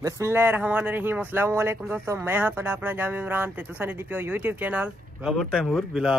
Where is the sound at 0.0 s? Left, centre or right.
Centre.